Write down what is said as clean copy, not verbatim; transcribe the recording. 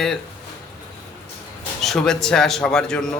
শুভেচ্ছা সবার জন্য।